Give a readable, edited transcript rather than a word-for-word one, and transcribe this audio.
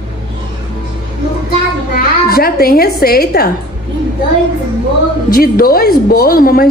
No canal. Já tem receita. De dois bolos. De dois bolos, mamãe.